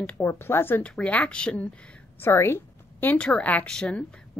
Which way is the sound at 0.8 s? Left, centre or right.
Centre.